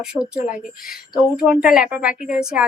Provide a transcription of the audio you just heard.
অসহ্য লাগে। তো উঠোনটা লেপা বাকি রয়েছে।